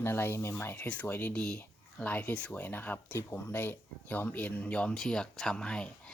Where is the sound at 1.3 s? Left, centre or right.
Centre.